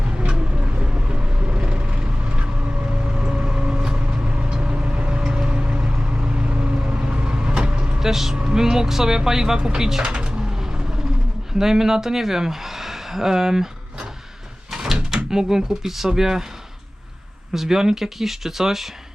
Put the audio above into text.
Też bym mógł sobie paliwa kupić. Dajmy na to, nie wiem. Mógłbym kupić sobie zbiornik jakiś czy coś.